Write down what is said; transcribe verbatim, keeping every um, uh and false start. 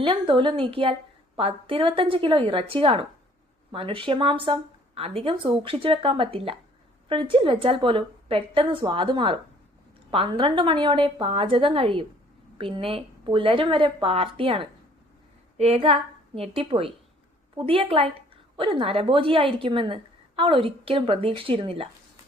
എല്ലും തോലും നീക്കിയാൽ പത്തിരുപത്തഞ്ച് കിലോ ഇറച്ചി കാണും. മനുഷ്യമാംസം അധികം സൂക്ഷിച്ചു വെക്കാൻ പറ്റില്ല. ഫ്രിഡ്ജിൽ വെച്ചാൽ പോലും പെട്ടെന്ന് സ്വാദ് മാറും. പന്ത്രണ്ട് മണിയോടെ പാചകം കഴിയും. പിന്നെ പുലരും വരെ പാർട്ടിയാണ്. രേഖ ഞെട്ടിപ്പോയി. പുതിയ ക്ലയന്റ് ഒരു നരഭോജിയായിരിക്കുമെന്ന് അവൾ ഒരിക്കലും പ്രതീക്ഷിച്ചിരുന്നില്ല.